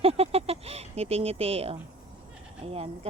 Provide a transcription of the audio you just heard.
Ngiti-ngiti, oh. Ayan.